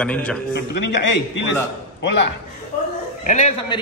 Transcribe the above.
Ninja. Tortuga Ninja, hey, diles. Hola. Hola. Él es americano.